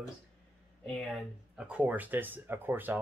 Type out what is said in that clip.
And of course,